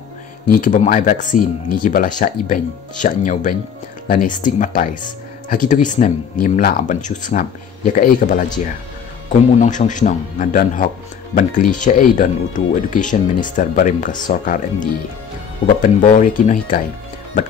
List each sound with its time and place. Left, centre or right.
0.5 s speech: left
9.6 s speech: left